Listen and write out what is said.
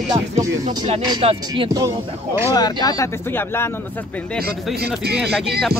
Yo piso planetas y en todos. Oh, Arcata, te estoy hablando, no seas pendejo. Te estoy diciendo si tienes la guita.